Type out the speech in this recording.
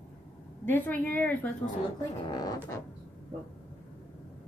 This right here is what it's supposed to look like. Whoa.